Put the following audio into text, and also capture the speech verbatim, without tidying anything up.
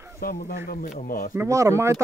Sammutahan Tommi omaa. No varmaan ei.